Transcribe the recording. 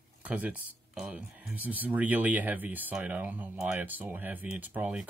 Because it's really heavy sight. I don't know why it's so heavy. It's probably